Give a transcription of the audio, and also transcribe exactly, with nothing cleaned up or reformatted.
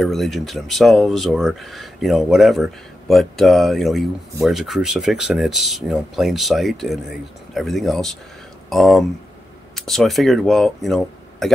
Religion to themselves or, you know, whatever. But, uh, you know, he wears a crucifix and it's, you know, plain sight and everything else. Um, so I figured, well, you know, I got